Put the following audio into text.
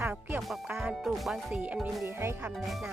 ถามเกี่ยวกับการปลูกบอนสีแอมยินดีให้คำแนะนำ